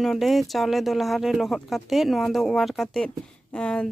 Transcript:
ᱱᱚᱰᱮ ᱪᱟᱣᱞᱮ ᱫᱚ ᱞᱟᱦᱟᱨᱮ ᱞᱚᱦᱚᱫ ᱠᱟᱛᱮ ᱱᱚᱣᱟ ᱫᱚ ᱚᱣᱟᱨ ᱠᱟᱛᱮ᱾